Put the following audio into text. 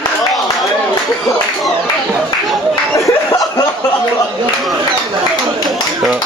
Ja.